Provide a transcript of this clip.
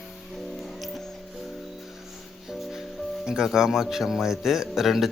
ఇంకా కామాక్షమ్మ అయితే రెండు.